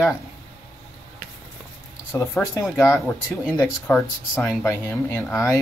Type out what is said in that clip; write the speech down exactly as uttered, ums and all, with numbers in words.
Got. So the first thing we got were two index cards signed by him, and I